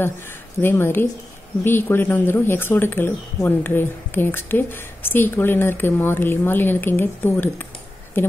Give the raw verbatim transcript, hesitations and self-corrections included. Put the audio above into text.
அதே மாதிரி B equal என்ன வந்துடும்? எக்ஸோட கெழு ஒன்று. Okay, next C equal என்ன இருக்குது? மாறிலி. மாறிலி என்ன இருக்குது? இங்கே டூ இருக்குது.